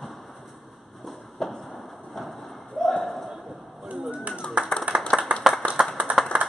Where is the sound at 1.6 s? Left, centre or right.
Centre.